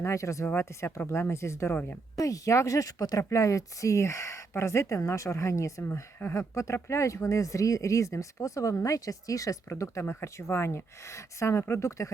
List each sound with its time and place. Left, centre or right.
0.0 s speech: left